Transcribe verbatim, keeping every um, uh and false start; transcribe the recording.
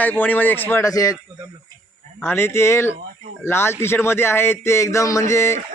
पोहणीमध्ये expert असे आहेत आणि ते लाल टी शर्टमध्ये आहेत ते एकदम म्हणजे.